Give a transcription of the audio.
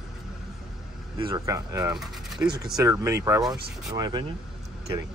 These are considered mini pry bars, in my opinion. Kidding.